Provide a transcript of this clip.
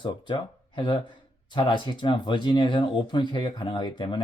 수 없죠. 해서 잘 아시겠지만 버지니아에서는 open carry가 가능하기 때문에.